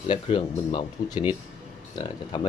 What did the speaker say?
และเครื่องมึนเมาทุกชนิด จะทำให้